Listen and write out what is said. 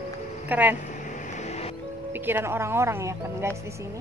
Keren. Pikiran orang-orang ya kan guys di sini.